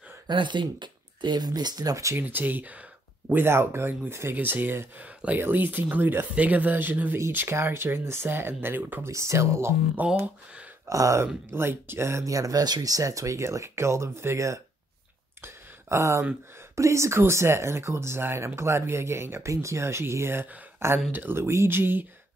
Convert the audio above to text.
And I think they've missed an opportunity without going with figures here. Like, at least include a figure version of each character in the set, and then it would probably sell a lot more. Like the anniversary sets where you get like a golden figure. But it is a cool set and a cool design. I'm glad we are getting a pink Yoshi here and Luigi.